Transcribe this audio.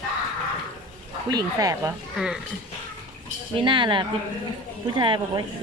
ผู้หญิงแสบเหรอ อ่า ไม่น่าล่ะผู้ชายบอกว่า